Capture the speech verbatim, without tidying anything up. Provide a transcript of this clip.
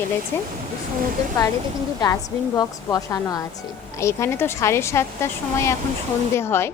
ফেলেছে। সমুদ্রের পাড়েতে কিন্তু ডাস্টবিন বক্স বসানো আছে। এখানে তো সাড়ে সাতটার সময় এখন সন্ধে হয়।